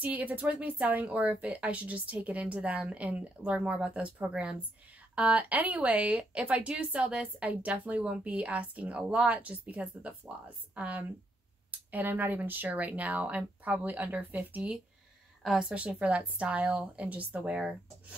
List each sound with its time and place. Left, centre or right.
0.0 s speech: centre